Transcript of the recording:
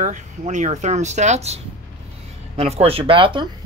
One of your thermostats. Then of course your bathroom.